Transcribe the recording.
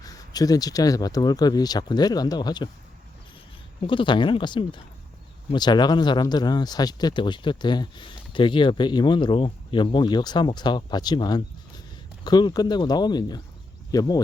주된 직장에서 받던 월급이 자꾸 내려간다고 하죠. 그것도 당연한 것 같습니다. 뭐 잘 나가는 사람들은 40대 때, 50대 때 대기업의 임원으로 연봉 2억, 3억, 4억 받지만 그걸 끝내고 나오면요, 연봉